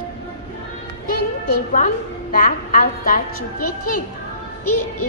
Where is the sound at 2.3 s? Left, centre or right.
Left.